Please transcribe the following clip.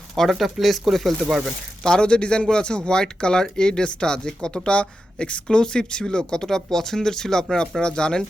অর্ডারটা প্লেস করে ফেলতে পারবেন। তো আরও যে ডিজাইনগুলো আছে, হোয়াইট কালার এই ড্রেসটা যে কতটা এক্সক্লুসিভ ছিল, কতটা পছন্দের ছিল আপনারা জানেন।